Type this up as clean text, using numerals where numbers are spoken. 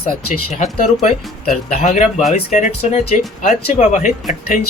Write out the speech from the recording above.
776 रुपये, तर 10 gram 22 crate सोन्याचे आजचे भाव आहेत 88.